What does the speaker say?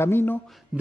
Camino.